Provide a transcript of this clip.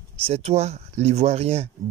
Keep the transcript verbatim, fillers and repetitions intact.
C'est toi, l'Ivoirien.